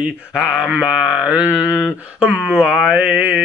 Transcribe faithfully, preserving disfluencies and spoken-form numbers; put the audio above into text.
Aman.